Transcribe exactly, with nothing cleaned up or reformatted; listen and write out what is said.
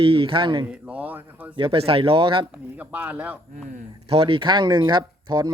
อีกข้างหนึ่ง ล้อให้เขา เดี๋ยวไปใส่ล้อครับ หนีกลับบ้านแล้ว อืม ถอดอีกข้างหนึ่งครับถอด